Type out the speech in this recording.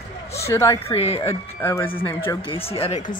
Should I create a what is his name, Joe Gacy edit? Because